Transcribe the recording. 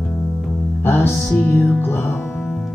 I see you glow.